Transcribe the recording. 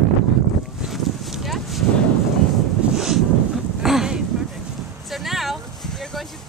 Yeah? Okay, perfect. So now we are going to